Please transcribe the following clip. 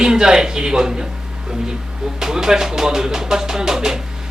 그림자의 길이거든요. 그럼 이제 989번도 이렇게 똑같이 푸는 건데.